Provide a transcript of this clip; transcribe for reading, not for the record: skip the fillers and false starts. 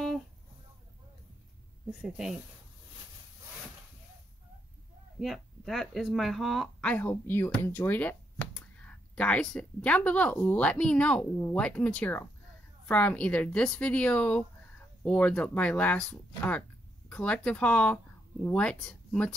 Let's see, think. Yep, that is my haul. I hope you enjoyed it. Guys, down below, let me know what material from either this video or my last collective haul, what material.